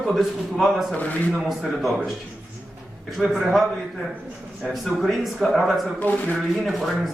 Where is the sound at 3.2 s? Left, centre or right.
Centre.